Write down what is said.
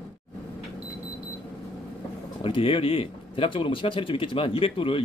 이렇게 예열이 대략적으로 뭐 시간 차이 좀 있겠지만 200도를.